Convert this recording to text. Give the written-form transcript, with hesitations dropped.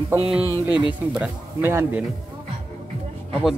Pang linis yung brush, may handle. Opo.